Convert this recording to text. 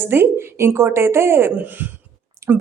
ఇంకోటి అయితే.